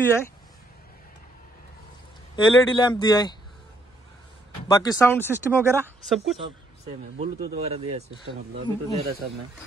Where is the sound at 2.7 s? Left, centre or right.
Centre.